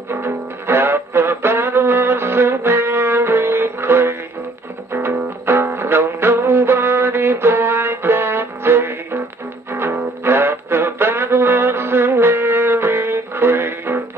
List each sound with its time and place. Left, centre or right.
0.1 s music: right